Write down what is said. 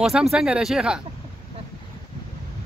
موسم څنګه دی شیخه؟